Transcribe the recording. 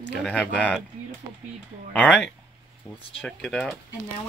Gotta have that. Beautiful beadboard. All right, let's check it out. And now